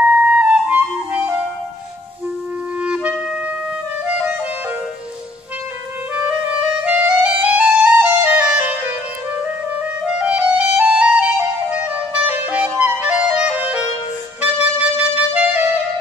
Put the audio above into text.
(no speech)